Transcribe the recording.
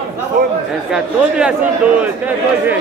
Esse é tudo já são dois, tem dois.